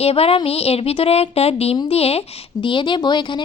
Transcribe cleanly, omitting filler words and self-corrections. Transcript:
এবার আমি এর ভিতরে একটা ডিম দিয়ে দিয়ে দেব এখানে।